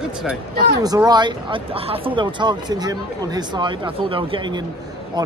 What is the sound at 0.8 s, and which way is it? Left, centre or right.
Speech, centre.